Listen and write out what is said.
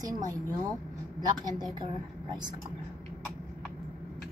My new Black & Decker rice cooker.